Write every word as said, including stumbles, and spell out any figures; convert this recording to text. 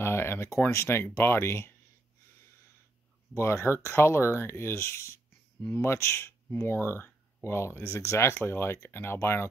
Uh, and the corn snake body, but her color is much more, well, is exactly like an albino.